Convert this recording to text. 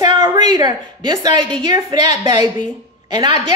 Tarot reader, this ain't the year for that, baby. And I